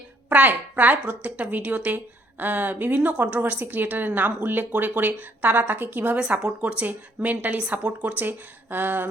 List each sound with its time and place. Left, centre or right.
0.3 s a woman's voice: right